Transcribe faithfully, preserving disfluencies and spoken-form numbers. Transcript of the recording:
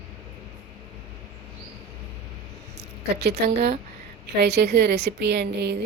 ఖచ్చితంగా ట్రై చేసే రెసిపీ అండి ఇది.